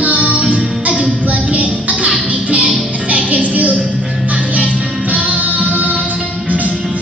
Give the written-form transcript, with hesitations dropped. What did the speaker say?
A duplicate, a copycat, a second scoop on the ice cream cone.